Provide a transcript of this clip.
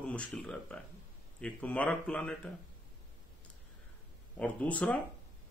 मुश्किल रहता है। एक तो मारक प्लानेट है और दूसरा